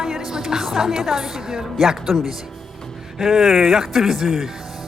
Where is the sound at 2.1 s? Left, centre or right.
Centre.